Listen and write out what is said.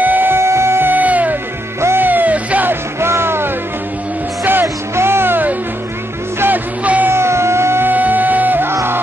Oh, such fun! Such fun! Such fun!